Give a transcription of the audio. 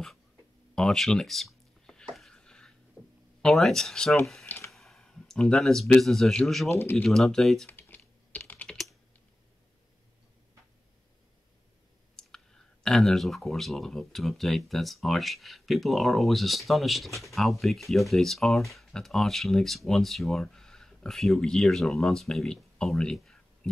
Arch Linux. All right, so and then it's business as usual. You do an update. And there's of course a lot of to update. That's Arch. People are always astonished how big the updates are at Arch Linux once you are a few years or months maybe already.